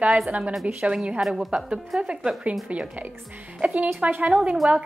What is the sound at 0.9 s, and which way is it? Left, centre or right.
Speech, right.